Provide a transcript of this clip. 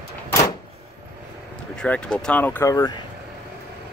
Retractable tonneau cover.